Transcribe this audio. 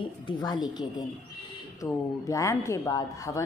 दिवाली के दिन। तो व्यायाम के बाद हवन।